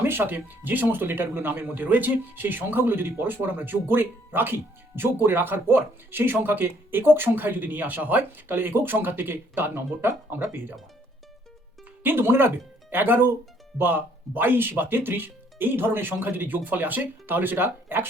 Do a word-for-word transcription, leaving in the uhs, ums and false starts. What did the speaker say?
সাথে যে সমস্ত লেটারগুলো নামের মধ্যে রয়েছে, সেই সংখ্যাগুলো যদি পরস্পর আমরা যোগ করে রাখি, যোগ করে রাখার পর সেই সংখ্যাকে একক সংখ্যায় যদি নিয়ে আসা হয়, তাহলে একক সংখ্যা থেকে তার নম্বরটা আমরা পেয়ে যাব। কিন্তু মনে রাখবে, এগারো বা বাইশ বা তেত্রিশ এই ধরনের সংখ্যা যদি যোগফলে আসে, তাহলে সেটা এক।